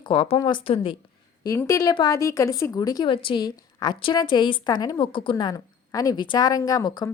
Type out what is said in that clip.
కోపం వస్తుంది. ఇంటిల్లపాది కలిసి గుడికి వచ్చి అర్చన చేయిస్తానని మొక్కుకున్నాను అని విచారంగా ముఖం.